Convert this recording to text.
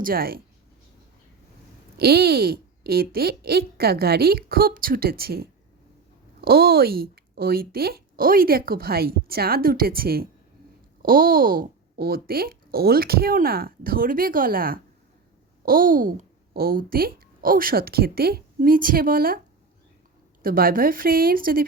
যায়। এ, এতে এক্কা গাড়ি খুব ছুটেছে। ওই, ওইতে ওই দেখো ভাই চাঁদ উঠেছে। ও, ওতে ওল খেও না ধরবে গলা। ঔ, ঔতে ঔষধ খেতে মিছে বলা। তো bye bye friends, যদি।